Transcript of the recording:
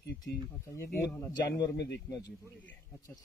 की थी, अच्छा, ये भी वो होना जानवर में देखना जरूरी है। अच्छा।